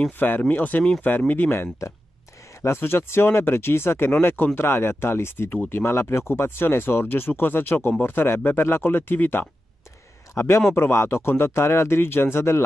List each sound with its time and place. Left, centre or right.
0.2 s a man's voice: left